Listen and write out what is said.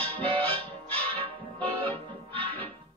(no speech)